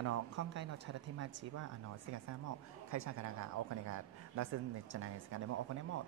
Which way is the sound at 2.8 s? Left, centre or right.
Right.